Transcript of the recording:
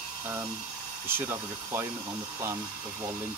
It should have a requirement on the plan of what